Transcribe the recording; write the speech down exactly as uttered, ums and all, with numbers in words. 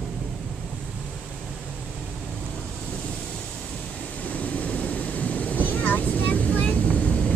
See how it's different?